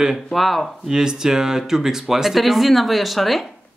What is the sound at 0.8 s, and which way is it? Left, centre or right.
Speech, centre.